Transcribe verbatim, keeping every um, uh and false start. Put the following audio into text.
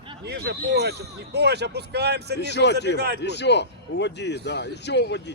Ниже, Пугач, не Пугач, опускаемся ниже, Еще, Тима, забегать будет. Еще. Уводи, да, еще уводи.